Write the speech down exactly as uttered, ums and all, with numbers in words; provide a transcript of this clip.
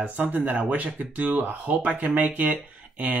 Something that I wish I could do. I hope I can make it. And